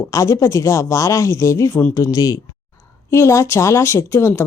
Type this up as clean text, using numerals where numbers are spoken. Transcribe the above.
అధిపతిగా వారాహిదేవి ఉంటుంది. ఇలా చాలా శక్తివంతం.